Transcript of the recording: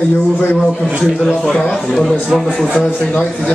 You're all very welcome to the Loch Bar on this wonderful Thursday night.